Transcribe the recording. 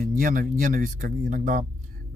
Ненависть как иногда.